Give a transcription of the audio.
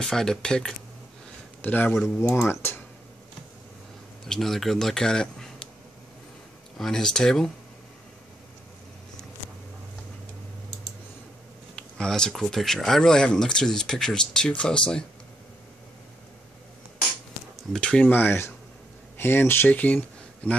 If I had to pick that I would want, there's another good look at it on his table. Oh, that's a cool picture. I really haven't looked through these pictures too closely. And between my hand shaking and